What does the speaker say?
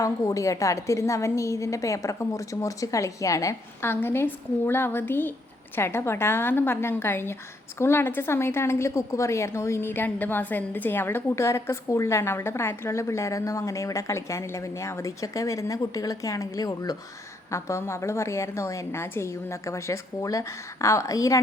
അവൻ കൂടി കേട്ടോ. അടുത്തിരുന്ന് അവൻ ഇതിന്റെ പേപ്പറൊക്കെ മുറിച്ച് മുറിച്ച് കളിക്കുകയാണ്. അങ്ങനെ സ്കൂൾ അവധി ചടപടാന്ന് പറഞ്ഞങ്ങ് കഴിഞ്ഞു. സ്കൂൾ അടച്ച സമയത്താണെങ്കിൽ കുക്കു പറയായിരുന്നു, ഇനി 2 മാസം എന്ത് ചെയ്യാം. അവളുടെ കൂട്ടുകാരൊക്കെ സ്കൂളിലാണ്, അവളുടെ പ്രായത്തിലുള്ള പിള്ളേരൊന്നും അങ്ങനെ ഇവിടെ കളിക്കാനില്ല. പിന്നെ അവധിക്കൊക്കെ വരുന്ന കുട്ടികളൊക്കെ ആണെങ്കിലേ ഉള്ളൂ. അപ്പം അവൾ പറയായിരുന്നു, എന്നാ ചെയ്യും എന്നൊക്കെ. പക്ഷേ സ്കൂള് ഈ